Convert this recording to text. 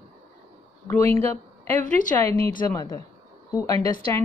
Growing up, every child needs a mother who understands.